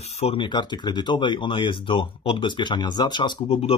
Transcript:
W formie karty kredytowej. Ona jest do odbezpieczania zatrzasku w obudowie.